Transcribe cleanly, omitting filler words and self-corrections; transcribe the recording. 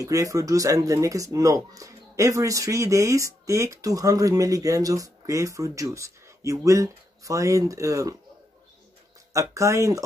Grapefruit juice and the next, no. Every 3 days take 200 milligrams of grapefruit juice. You will find a kind.